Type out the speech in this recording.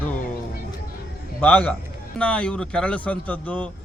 ಭಾಗ ಇವರು ಕೆರಳಿಸೋಂಥದ್ದು.